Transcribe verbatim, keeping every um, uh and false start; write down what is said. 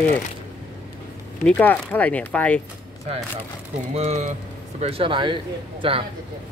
นี่ก็เท่าไหร่เนี่ยไฟ ใช่ครับถุงมือ Specialized จาก